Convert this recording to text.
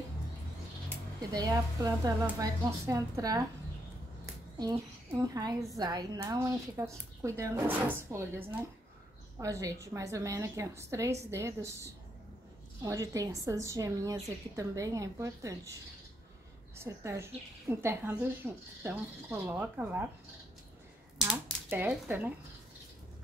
E daí a planta ela vai concentrar em enraizar e não em ficar cuidando dessas folhas, né? Ó, gente, mais ou menos aqui uns 3 dedos, onde tem essas geminhas aqui também é importante. Você tá enterrando junto. Então, coloca lá, aperta, né?